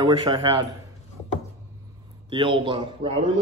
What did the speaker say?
I wish I had the old router.